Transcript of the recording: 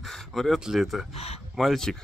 Вряд ли это мальчик.